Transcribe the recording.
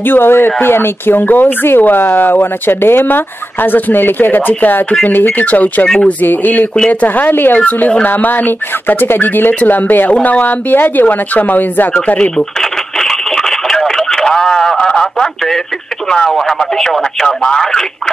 Jua wewe pia ni kiongozi wa wanachadema, hasa tunaelekea katika kipindi hiki cha uchaguzi, ili kuleta hali ya utulivu na amani katika jiji letu la Mbeya. Unawaambiaje wanachama wenzako? Karibu. Asante. Sisi tunawahamasisha wanachama.